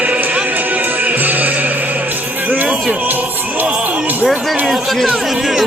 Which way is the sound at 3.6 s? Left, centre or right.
Right.